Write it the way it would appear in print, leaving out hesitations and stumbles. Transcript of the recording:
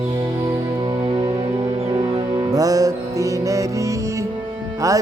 பக்தி நெறி.